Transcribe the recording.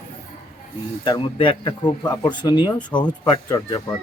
তার মধ্যে একটা খুব আকর্ষণীয় সহজ পাঠ চর্যাপদ।